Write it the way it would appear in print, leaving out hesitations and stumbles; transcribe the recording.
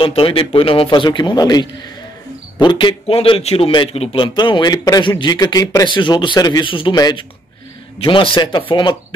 Plantão e depois nós vamos fazer o que manda a lei. Porque quando ele tira o médico do plantão, ele prejudica quem precisou dos serviços do médico. De uma certa forma,